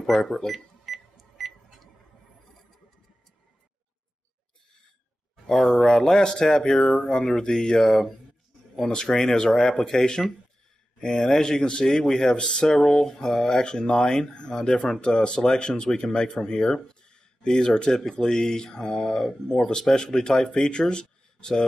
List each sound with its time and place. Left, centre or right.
0.1 s speech: centre
0.5 s cash register: centre
5.5 s speech: centre
6.1 s speech: left
9.1 s speech: left
10.2 s speech: centre
11.0 s speech: left
13.6 s speech: left